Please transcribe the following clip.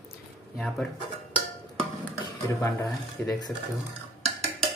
यहाँ पर खीर बन रहा है, ये देख सकते हो।